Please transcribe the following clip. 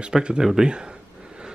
Expected they would be.